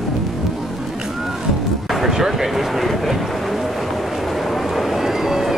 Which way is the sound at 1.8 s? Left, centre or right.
Centre.